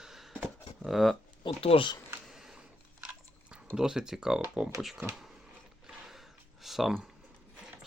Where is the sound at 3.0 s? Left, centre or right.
Right.